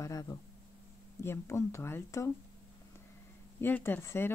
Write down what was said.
Varado y en punto alto, y el tercero.